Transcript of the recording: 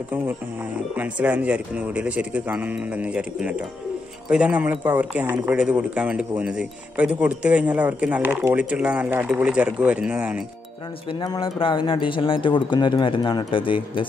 മനസ്സിലായെന്ന് വിചാരിക്കുന്നു, വീഡിയോയിൽ ശരിക്കും കാണുന്നുണ്ടെന്ന് വിചാരിക്കുന്നു കേട്ടോ. അപ്പോൾ ഇതാണ് നമ്മളിപ്പോൾ അവർക്ക് ഹാൻഡ് ഫീഡ് ചെയ്ത് കൊടുക്കാൻ വേണ്ടി പോകുന്നത്. അപ്പോൾ ഇത് കൊടുത്തു കഴിഞ്ഞാൽ അവർക്ക് നല്ല ക്വാളിറ്റി ഉള്ള നല്ല അടിപൊളി ജർഗ് വരുന്നതാണ് ഫ്രണ്ട്സ്. പിന്നെ നമ്മൾ പ്രാവിന് അഡീഷണൽ ആയിട്ട് കൊടുക്കുന്ന ഒരു മരുന്നാണ് കേട്ടോ ഇത്.